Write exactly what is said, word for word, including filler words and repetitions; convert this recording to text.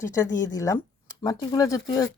দিয়ে দিলাম। মাটিগুলো যদিও।